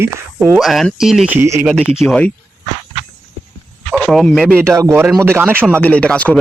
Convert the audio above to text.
ONE লিখি, এইবার দেখি কি হয়। ও মেবি এটা ঘরের মধ্যে কানেকশন না দিলে এটা কাজ করবে।